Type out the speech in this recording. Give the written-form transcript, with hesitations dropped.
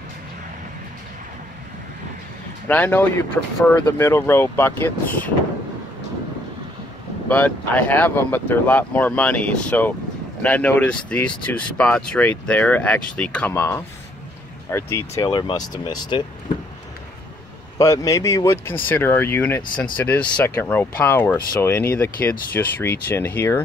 And I know you prefer the middle row buckets, but I have them, but they're a lot more money. So, and I noticed these two spots right there actually come off. Our detailer must have missed it. But maybe you would consider our unit since it is second row power. So any of the kids just reach in here.